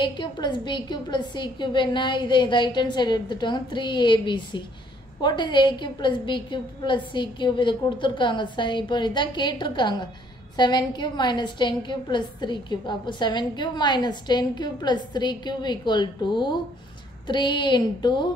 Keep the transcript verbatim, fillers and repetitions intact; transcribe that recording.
A cube plus B cube plus C cube என்ன? இதை right hand side எடுத்துட்டாங்க, three A B C. What is A cube plus B cube plus C cube? இது கொடுத்துருக்காங்க sir. இப்போ இதான் கேட்டிருக்காங்க. Seven cube minus ten cube plus three cube. அப்போ seven cube minus ten cube plus three cube equal to three into.